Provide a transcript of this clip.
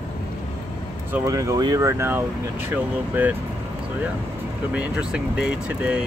So we're gonna go eat right now. We're gonna chill a little bit. So yeah, it's gonna be an interesting day today.